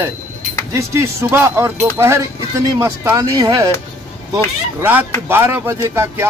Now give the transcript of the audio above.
जिसकी सुबह और दोपहर इतनी मस्तानी है, तो रात 12 बजे का क्या।